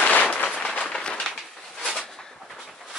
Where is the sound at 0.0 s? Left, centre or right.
Left.